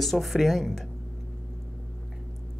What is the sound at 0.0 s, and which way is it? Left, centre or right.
Speech, centre.